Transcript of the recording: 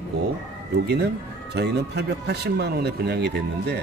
있고, 여기는 저희는 880만 원에 분양이 됐는데.